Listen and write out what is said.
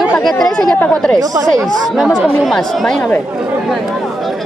Yo pagué tres, ella pagó tres. Seis. No hemos comido más. Vayan a ver.